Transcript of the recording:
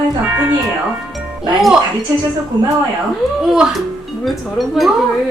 덕분이에요. 많이 우와. 가르쳐줘서 고마워요. 우와. 뭐야, 저런 말도 해.